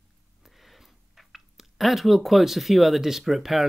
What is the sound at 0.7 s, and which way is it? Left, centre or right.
Speech, centre.